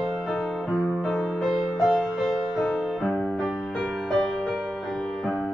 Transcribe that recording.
(no speech)